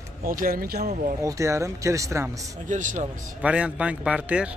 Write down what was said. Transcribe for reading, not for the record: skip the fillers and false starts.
6,5 ming kami bor. 6,5 kelishtiramiz. Kelishtiramiz. Variant bank, barter.